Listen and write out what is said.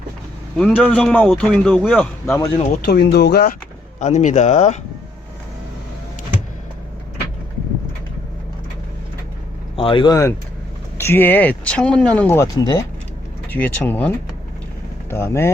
운전석만 auto window고요. 나머지는 auto window가 아닙니다. 아, 이거는 뒤에 창문 여는 것 같은데, 뒤에 창문. 그 다음에.